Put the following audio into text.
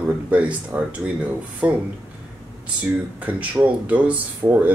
Android-based Arduino phone to control those four